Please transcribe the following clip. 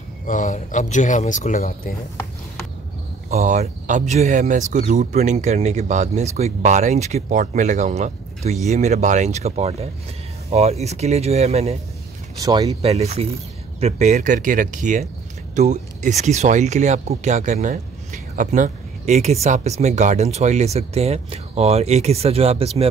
और अब जो है हम इसको लगाते हैं। और अब जो है मैं इसको रूट प्रूनिंग करने के बाद में इसको एक 12 इंच के पॉट में लगाऊंगा। तो ये मेरा 12 इंच का पॉट है और इसके लिए जो है मैंने सॉइल पहले से ही प्रिपेयर करके रखी है। तो इसकी सॉइल के लिए आपको क्या करना है, अपना एक हिस्सा आप इसमें गार्डन सॉइल ले सकते हैं और एक हिस्सा जो आप इसमें।